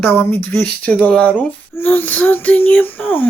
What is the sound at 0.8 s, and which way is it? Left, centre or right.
Speech, left.